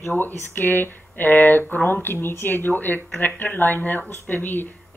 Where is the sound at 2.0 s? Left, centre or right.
Left.